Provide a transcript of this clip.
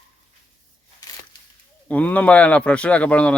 ഒന്നും പറയാനില്ല, ഫ്രഷ് ചക്കപ്പഴം എന്ന്.